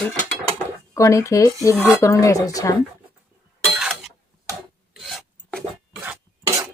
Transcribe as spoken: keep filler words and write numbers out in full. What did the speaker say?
कणिक हे एकजीव करून घ्यायचं छान.